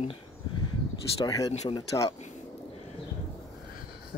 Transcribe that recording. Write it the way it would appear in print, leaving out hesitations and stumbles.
Just start heading from the top.